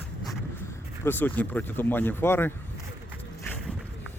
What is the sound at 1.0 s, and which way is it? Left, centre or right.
Speech, left.